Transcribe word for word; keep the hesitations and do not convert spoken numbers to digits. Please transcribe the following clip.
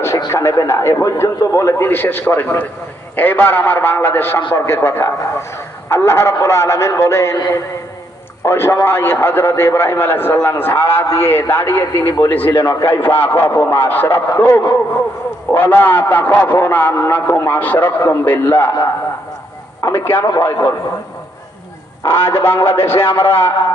শিক্ষা নেবে না, এ পর্যন্ত বলে তিনি শেষ করেননি। এইবার আমার বাংলাদেশ সম্পর্কে কথা। আল্লাহ রাব্বুল আলামিন বলেন, ওই সময় হযরত ইব্রাহিম আলাইহিস সালাম ঝাড়া দিয়ে দাঁড়িয়ে তিনি বলেছিলেন, কাইফা আখাফু মা আশরাকতুম ওয়ালা তাখাফুনা আন্নাকুম আশরাকতুম বিল্লাহ। আমি কেন ভয় করব? আজ বাংলাদেশে আমরা।